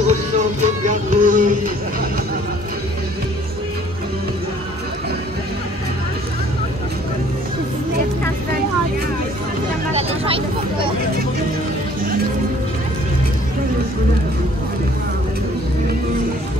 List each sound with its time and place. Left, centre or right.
0.0 s music: right
9.9 s vehicle: centre